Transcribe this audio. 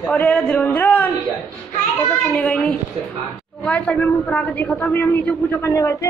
और ये ध्रुवन ध्रुवन ये तो सुनेगा ही नहीं। तो गाइस अभी हम ऊपर आके देखा था, अभी हम नीचे पूजा करने गए थे।